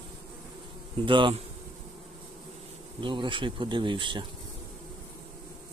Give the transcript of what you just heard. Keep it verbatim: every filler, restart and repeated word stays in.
Да. Добре, що й подивився.